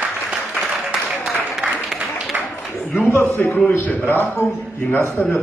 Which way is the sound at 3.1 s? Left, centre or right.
Left.